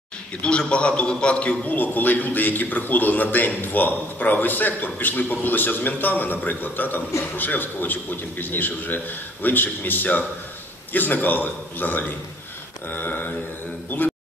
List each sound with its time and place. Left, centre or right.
0.4 s a man's voice: left
1.8 s a man's voice: left